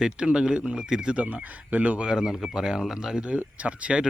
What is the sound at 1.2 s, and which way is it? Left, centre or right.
Speech, right.